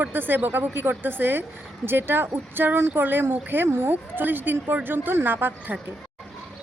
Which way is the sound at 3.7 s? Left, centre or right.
Right.